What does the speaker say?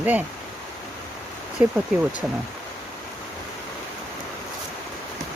세 포트에 5,000원.